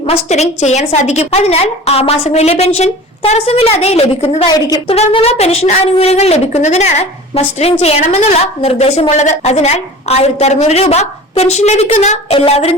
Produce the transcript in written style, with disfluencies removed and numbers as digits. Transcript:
Mustering ചെയ്യാൻ സാധിക്കും. അതിനാൽ ആ മാസങ്ങളിലെ പെൻഷൻ തടസ്സമില്ലാതെ ലഭിക്കുന്നതായിരിക്കും. തുടർന്നുള്ള പെൻഷൻ ആനുകൂല്യങ്ങൾ ലഭിക്കുന്നതിനാണ് മസ്റ്ററിംഗ് ചെയ്യണമെന്നുള്ള നിർദ്ദേശമുള്ളത്. അതിനാൽ 1600 രൂപ പെൻഷൻ ലഭിക്കുന്ന എല്ലാവരും.